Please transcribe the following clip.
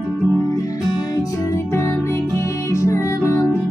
अच्युतं केशवं।